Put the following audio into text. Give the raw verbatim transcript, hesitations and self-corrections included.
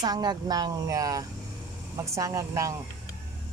Sangag ng uh, magsangag ng.